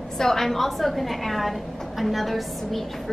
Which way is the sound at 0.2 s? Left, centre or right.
Centre.